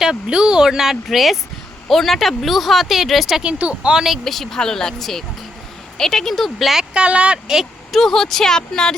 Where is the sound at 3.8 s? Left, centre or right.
Centre.